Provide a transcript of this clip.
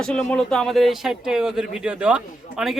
আসলে মূলত আমাদের এই 60 টাকা গজের ভিডিও দেওয়া। অনেকে।